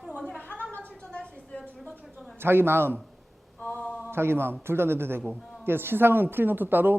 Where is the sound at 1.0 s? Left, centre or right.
Centre.